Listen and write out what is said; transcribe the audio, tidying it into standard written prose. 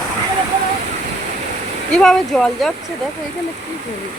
কিভাবে জল যাচ্ছে দেখো, এখানে কি জল।